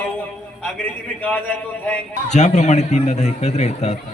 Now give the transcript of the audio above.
अंग्रेजी में कहा जाए तो thank. ज्याप्रमाणे तीन नद्या एकत्र येतात.